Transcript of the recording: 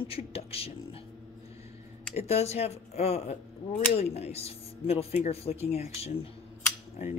Introduction. It does have a really nice middle finger flicking action. I didn't